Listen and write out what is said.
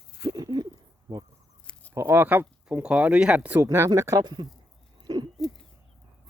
บอกผอครับ ผมขออนุญาตสูบน้ำนะครับ